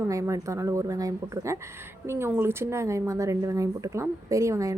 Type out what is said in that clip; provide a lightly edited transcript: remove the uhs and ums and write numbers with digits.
வெங்காயமாக எடுத்ததுனால ஒரு வெங்காயம் போட்டிருக்கேன். நீங்கள் உங்களுக்கு சின்ன வெங்காயமாக இருந்தால் 2 வெங்காயம் போட்டுக்கலாம். பெரிய வெங்காயம்.